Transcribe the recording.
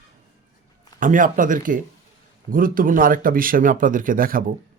আমি আপনাদেরকে গুরুত্বপূর্ণ আরেকটা বিষয় আমি আপনাদেরকে দেখাবো।